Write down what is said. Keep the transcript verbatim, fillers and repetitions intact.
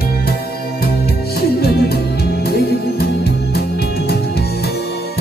시간이 내게.